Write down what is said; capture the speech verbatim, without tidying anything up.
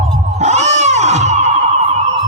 ఆ!